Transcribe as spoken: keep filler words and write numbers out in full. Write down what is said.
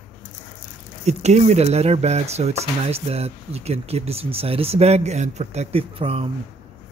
It came with a leather bag, so it's nice that you can keep this inside this bag and protect it from.